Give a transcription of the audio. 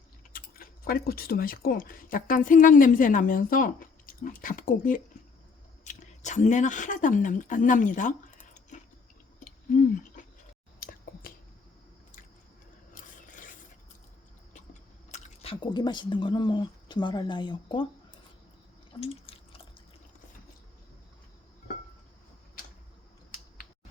꽈리고추도 맛있고 약간 생강 냄새 나면서 닭고기 잡내는 하나도 안 납니다. 닭고기. 닭고기 맛있는 거는 뭐 두말할 나위 없고.